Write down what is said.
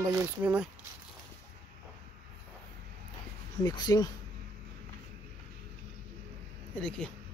भाई इसमें मैं मिक्सिंग, ये देखिए।